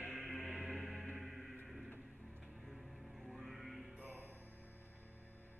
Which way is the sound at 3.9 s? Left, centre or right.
Right.